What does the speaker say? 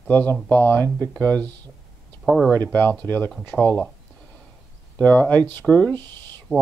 Doesn't bind because it's probably already bound to the other controller. There are 8 screws.